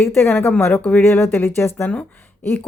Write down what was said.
అయితే కనుక మరొక వీడియోలో తెలియజేస్తాను. ఈ.